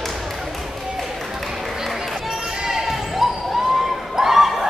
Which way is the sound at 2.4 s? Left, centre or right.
Centre.